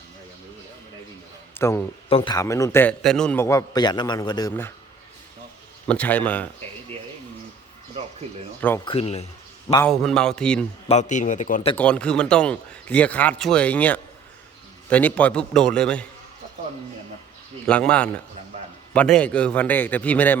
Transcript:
ยังไม่รู้แล้วไม่ได้วิ่งอะไร ต้องถามไอ้นุ่นแต่นุ่นบอกว่าประหยัดน้ำมันกว่าเดิมนะ มันใช้มา แต่นิดเดียวเองรอบขึ้นเลยเนาะ รอบขึ้นเลย เบามันเบาตีนเบาตีนกว่าแต่ก่อน แต่ก่อนคือมันต้องเลียคาร์ดช่วยอย่างเงี้ยแต่นี่ปล่อยปุ๊บโดดเลยไหม ก็ตอนเนี่ยนะวิ่ง หลังบ้านอะ หลังบ้าน วันแรกเออวันแรกแต่พี่ไม่ได้